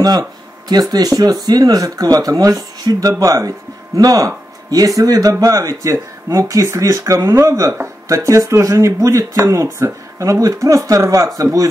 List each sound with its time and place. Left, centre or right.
0.0 s speech: right